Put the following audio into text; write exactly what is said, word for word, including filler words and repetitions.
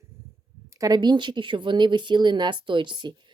карабінчики, щоб вони висіли на стойці.